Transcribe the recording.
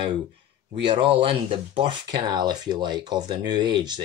We are all in the birth canal, if you like, of the new age.